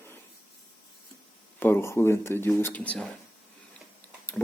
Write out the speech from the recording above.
Пару хвилин та й діло з кінцями.